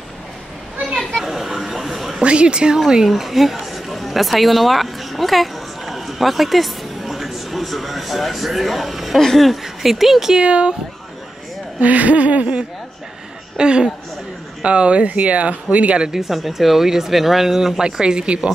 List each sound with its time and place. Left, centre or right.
0.9 s a sound: centre
2.2 s a woman's voice: right
3.1 s speech: centre
10.4 s a woman's voice: right
11.8 s speech: right
13.6 s a woman's voice: right
14.6 s speech: right
16.1 s speech: centre
18.0 s a woman's voice: right